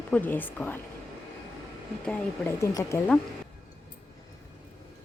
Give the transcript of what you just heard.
పూజ చేసుకోవాలి. ఇంకా ఇప్పుడైతే ఇంట్లోకి వెళ్దాం.